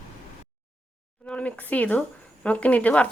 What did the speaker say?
നമ്മൾ മിക്സ് ചെയ്തു. നമുക്കിനി ഇത്.